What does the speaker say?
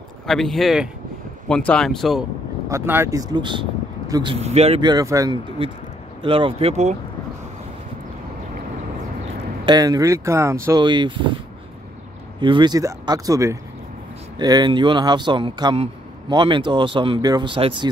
I've been here one time, so at night it looks very beautiful and with a lot of people and really calm. So if you visit Aktobe and you want to have some calm moment or some beautiful sightseeing,